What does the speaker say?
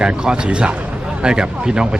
การเคาะศีรษะให้กับพี่น้องประ